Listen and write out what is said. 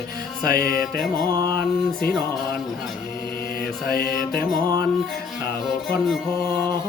ใส่แต่หมอนสินอนไห้ ใส่แต่หมอน ข้าวคอนพอ